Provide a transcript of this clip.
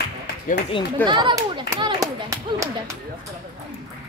Jag vet inte. Nära bordet, nära bordet. Håll bordet.